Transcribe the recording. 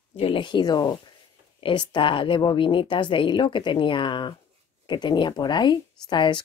Yo he elegido esta de bobinitas de hilo que tenía por ahí. Esta es